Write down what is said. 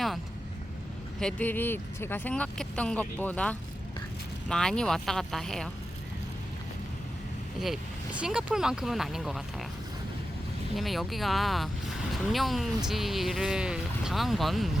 배들이 제가 생각했던 것보다 많이 왔다 갔다 해요. 이제 싱가폴만큼은 아닌 것 같아요. 왜냐면 여기가 점령지를 당한 건.